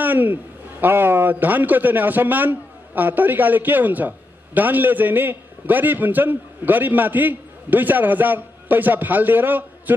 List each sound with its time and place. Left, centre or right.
0.0 s a man's voice: right